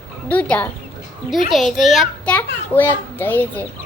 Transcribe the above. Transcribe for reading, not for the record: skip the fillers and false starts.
দুইটা দুইটা, এই যে একটা, ওই একটা, এই যে।